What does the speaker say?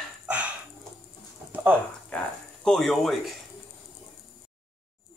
Oh, God. Cool, you're awake.